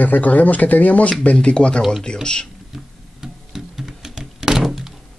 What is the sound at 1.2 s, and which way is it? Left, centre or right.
Speech, left.